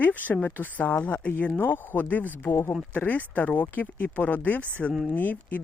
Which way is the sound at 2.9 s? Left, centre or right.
Left.